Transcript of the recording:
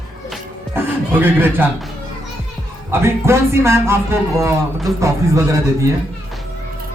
Okay, great, छान. अभी कौन C ma'am आपको मतलब टॉफीज वगैरह देती है?